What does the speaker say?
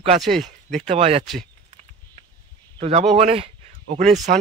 কাছেই দেখতে পাওয়া যাচ্ছে। তো যাবো ওখানে, ওখানে স্নান।